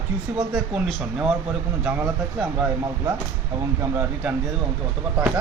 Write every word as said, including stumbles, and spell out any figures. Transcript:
QC বলতে condition, নেওয়ার পরে কোনো ঝামেলা থাকলে আমরা এই মালগুলা এবং কি আমরা রিটার্ন দিয়ে দেবো অথবা টাকা।